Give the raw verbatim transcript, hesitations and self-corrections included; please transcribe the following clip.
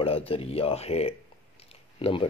बड़ा ज़रिया है। नंबर।